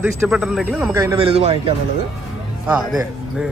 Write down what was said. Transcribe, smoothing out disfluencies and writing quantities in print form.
അത് ഇഷ്ടപ്പെട്ടിട്ടുണ്ടെങ്കിൽ നമുക്ക് അതിന്റെ വലുത് വാങ്ങിക്കാന്നുള്ളത്. ആ അതെ.